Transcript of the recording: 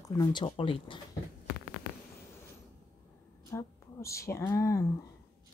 Ko ng chocolate. Tapos, yan.